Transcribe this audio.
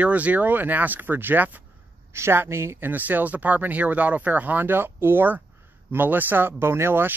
00 and ask for Jeff Shatney in the sales department here with AutoFair Honda, or Melissa Bonilla.